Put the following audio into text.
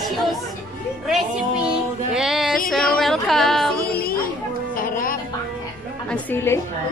Recipe. Yes, you're welcome. Sarap. Ang sili.